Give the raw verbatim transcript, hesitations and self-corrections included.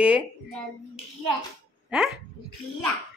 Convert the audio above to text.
ହେଁ?